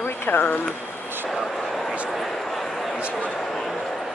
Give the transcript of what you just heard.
Here we come.